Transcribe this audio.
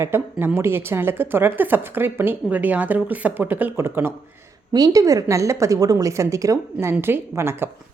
நம்முடைய சேனலுக்கு தொடர்ந்து சப்ஸ்கிரைப் பண்ணி உங்களுடைய ஆதரவுகள் சப்போர்ட்டுகள் கொடுக்கணும். மீண்டும் ஒரு நல்ல பதிவோடு உங்களை சந்திக்கிறோம். நன்றி, வணக்கம்.